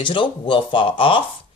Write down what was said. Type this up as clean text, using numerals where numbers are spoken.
Digital will fall off.